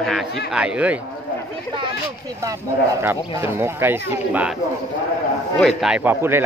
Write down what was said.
50 อ้ายเอ้ย 10 บาทลูก 10 บาท ครับ เป็นหมกไก่ 10 บาท โอ้ย ตาย ขอบคุณหล